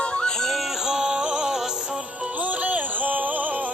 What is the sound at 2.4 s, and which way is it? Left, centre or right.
Music, right.